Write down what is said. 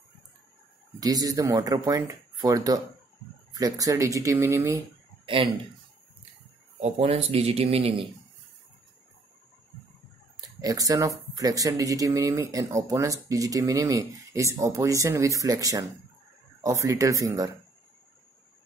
This is the motor point for the flexor digiti minimi and opponens digiti minimi. Action of flexor digiti minimi and opponens digiti minimi is opposition with flexion of little finger.